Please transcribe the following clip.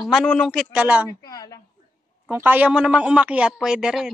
Manunungkit ka lang. Kung kaya mo namang umakyat, pwede rin.